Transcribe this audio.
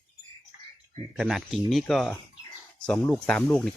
ขนาดกิ่งนี้ก็ สองลูกสามลูกนี่